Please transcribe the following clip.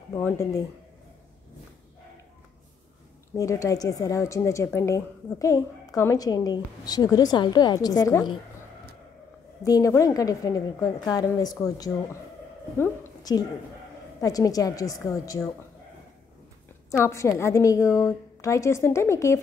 బాగుంటుంది. మీరు ట్రై చేసి ఎలా వచ్చిందో చెప్పండి. ఓకే, కామెంట్ చేయండి. Sugar salt add చేసుకోవాలి. దీనిలో కూడా ఇంకా డిఫరెంట్ డిఫరెంట్ కారం వేసుకోవచ్చు, చిల్లీ పచ్చిమిర్చి యాడ్ చేసుకోవచ్చు, ఆప్షనల్. అది మీకు ట్రై చేస్తుంటే మీకు ఏ